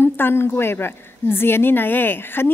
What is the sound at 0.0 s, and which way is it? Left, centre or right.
A woman's voice, left.